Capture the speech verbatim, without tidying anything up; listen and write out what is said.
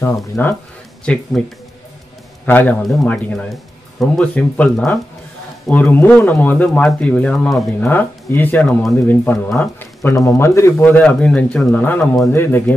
அப்படின்னா செக்மேட், ராஜா வந்து மாட்டிக்கினாரு. ரொம்ப சிம்பிள் தான். ஒரு மூவ் நம்ம வந்து மாற்றி விளையாடணும் அப்படின்னா ஈஸியாக நம்ம வந்து வின் பண்ணலாம். இப்போ நம்ம மந்திரி போதே அப்படின்னு நினச்சிருந்தோம்னா நம்ம வந்து இந்த கேம்.